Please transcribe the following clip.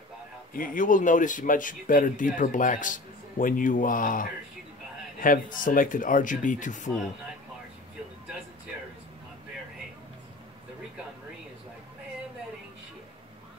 You will notice much better deeper blacks when you have selected RGB to full. The Recon Marine is like, man, that ain't shit.